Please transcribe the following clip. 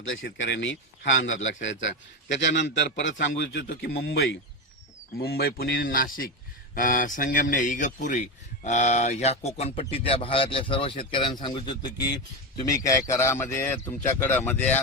शेतकऱ्यांनी हा अंदाज लक्षात घ्यायचा. त्याच्यानंतर परत सांगू इच्छितो की मुंबई, पुणे, नाशिक, संगमनेर, इगतपुरी ह्या कोकणपट्टी त्या भागातल्या सर्व शेतकऱ्यांना सांगू इच्छितो की तुम्ही काय करा, म्हणजे तुमच्याकडं म्हणजे या.